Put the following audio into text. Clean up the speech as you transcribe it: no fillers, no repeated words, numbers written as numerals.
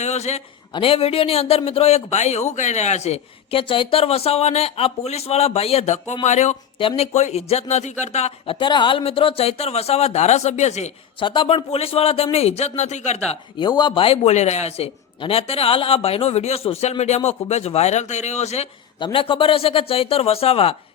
રહ્યો છે અને એ વિડીયોની અંદર મિત્રો, એક ભાઈ એવું કહી રહ્યા છે કે ચૈતર વસાવાને આ પોલીસવાળા ભાઈએ ધક્કો માર્યો, તેમની કોઈ ઇજ્જત નથી કરતા. અત્યારે હાલ મિત્રો, ચૈતર વસાવા ધારાસભ્ય છે, છતાં પણ પોલીસવાળા તેમની ઇજ્જત નથી કરતા, એવું આ ભાઈ બોલી રહ્યા છે. અને અત્યારે હાલ આ ભાઈનો વિડીયો સોશિયલ મીડિયામાં ખૂબ જ વાયરલ થઈ રહ્યો છે. તમને ખબર હશે કે ચૈતર વસાવા